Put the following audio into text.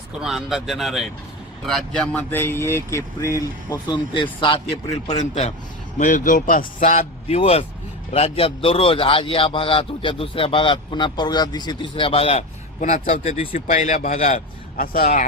करून अंदाज देणार आहे. राज्यामध्ये 1 एप्रिलपासून ते 7 एप्रिलपर्यंत, म्हणजे जवळपास 7 दिवस राज्यात दररोज आज या भागात, उद्या दुसऱ्या भागात, पुन्हा परवा दिवशी तिसऱ्या भागात, पुन्हा चौथ्या दिवशी पहिल्या भागात असा.